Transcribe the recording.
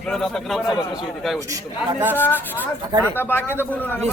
आता ग्रामसभा कशी होती, काय होती? आता बाकीचं बोलू नका.